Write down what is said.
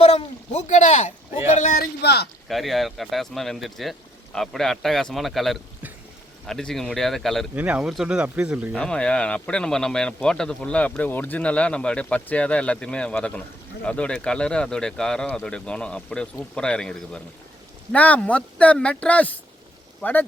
அப்புறம் பூக்கடைலாம் இறங்கிப்பா. கறி அட்டகாசமாக வெந்துடுச்சு. அப்படியே அட்டகாசமான கலர், அடிச்சிக்க முடியாத கலர். என்ன அவர் சொல்றது அப்படியே சொல்றீங்க? ஆமாய்யா, அப்படியே நம்ம நம்ம போட்டது ஃபுல்லாக அப்படியே ஒரிஜினலாக நம்ம அப்படியே பச்சையாக தான் எல்லாத்தையுமே வதக்கணும். அதோடைய கலரு, அதோடைய காரம், அதோடைய குணம் அப்படியே சூப்பராக இறங்கியிருக்கு பாருங்க. நான் மொத்த மெட்ராஸ் வட.